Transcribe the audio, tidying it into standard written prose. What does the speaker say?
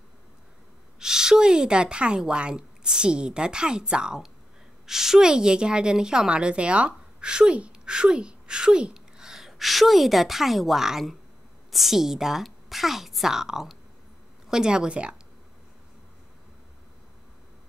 睡得太晚，起得太早。睡 얘기할 때는 혀 말으세요. 睡睡睡。睡得太晚，起得太早。 혼자 해보세요.